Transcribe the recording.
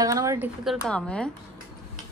लगाना बड़ा डिफिकल्ट काम है।